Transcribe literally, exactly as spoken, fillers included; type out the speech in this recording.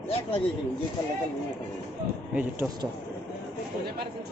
এই যে টসটা।